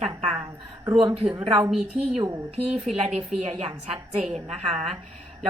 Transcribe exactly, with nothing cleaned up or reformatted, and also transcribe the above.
ต่างๆ รวมถึงเรามีที่อยู่ที่ฟิลาเดลเฟียอย่างชัดเจนนะคะ